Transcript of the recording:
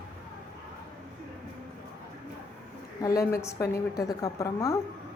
நல்லா மிக்ஸ் பண்ணி விட்டதுக்கப்புறமா.